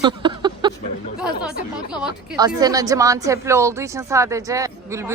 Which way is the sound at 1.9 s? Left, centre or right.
Centre.